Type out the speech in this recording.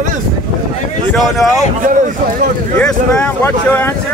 You don't know? Yes, ma'am. What's your answer?